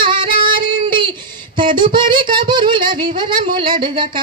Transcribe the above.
రారండి. తదుపరి కబురుల వివరములడుగక.